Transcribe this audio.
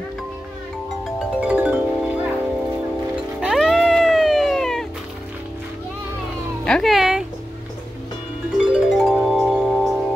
Ah! Okay.